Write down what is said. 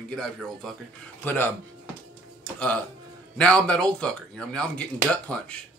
Get out of here, old fucker. But now I'm that old fucker. You know, now I'm getting gut punched.